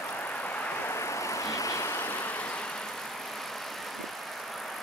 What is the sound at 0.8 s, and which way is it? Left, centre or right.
Vehicle, left.